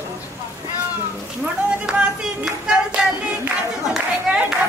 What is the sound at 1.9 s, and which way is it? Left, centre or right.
Music, centre.